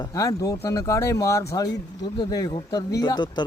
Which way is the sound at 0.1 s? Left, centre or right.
Left.